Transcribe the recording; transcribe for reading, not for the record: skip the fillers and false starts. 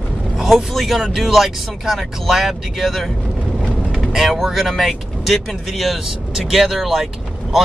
Hopefully gonna do like some kind of collab together, and we're gonna make dipping videos together, like on